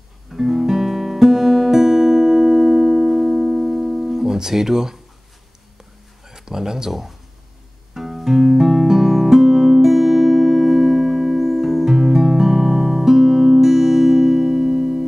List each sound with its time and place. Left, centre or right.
0.3 s guitar: centre
4.4 s speech: centre
6.2 s a sound: centre
6.9 s speech: centre
7.9 s music: centre